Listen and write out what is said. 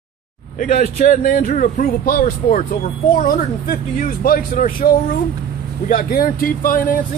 Hey guys, Chad and Andrew at Approval Powersports. Over 450 used bikes in our showroom. We got guaranteed financing.